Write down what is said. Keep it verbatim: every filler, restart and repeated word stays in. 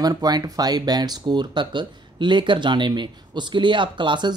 Point five band score तक लेकर जाने में। उसके लिए आप क्लासेस।